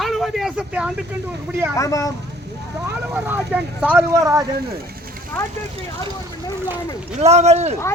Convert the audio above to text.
சாளுவ தேசத்தை ஆண்டு கொண்டு வரும்படியாக. ஆமாம். சாளுவராஜன். சாலுவராஜன். நாட்டிற்கு யார் ஒரு இல்லாமல். இல்லாமல்.